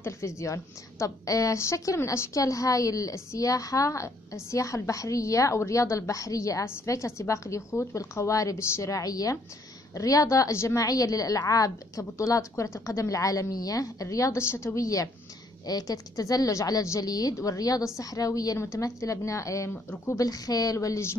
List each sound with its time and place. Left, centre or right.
0.0 s a woman's voice: left
19.7 s speech: left
20.2 s a woman's voice: left